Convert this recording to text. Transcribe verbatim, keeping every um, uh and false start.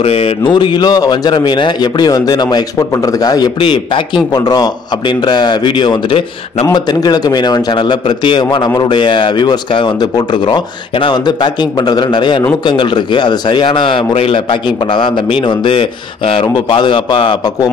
ஒரு நூறு கிலோ வஞ்சர மீனை எப்படி வந்து நம்ம எக்ஸ்போர்ட் பண்ணுறதுக்காக எப்படி பேக்கிங் பண்ணுறோம் அப்படின்ற வீடியோ வந்துட்டு நம்ம தென்கிழக்கு மீனவன் சேனலில் பிரத்யேகமாக நம்மளுடைய வியூவர்ஸ்க்காக வந்து போட்டிருக்கிறோம். ஏன்னா வந்து பேக்கிங் பண்ணுறதுல நிறைய நுணுக்கங்கள் இருக்குது. அது சரியான முறையில் பேக்கிங் பண்ணால் தான் அந்த மீன் வந்து ரொம்ப பாதுகாப்பாக பக்குவமாக.